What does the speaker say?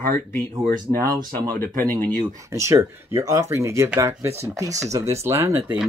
Heartbeat, who are now somehow depending on you. And sure, you're offering to give back bits and pieces of this land that they